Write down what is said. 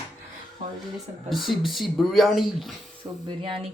Already ಸ್ವಲ್ಪ ಬಿಸಿ ಬಿಸಿ biryani. So biryani.